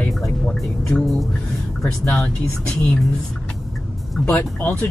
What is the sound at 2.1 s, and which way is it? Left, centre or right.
Speech, centre.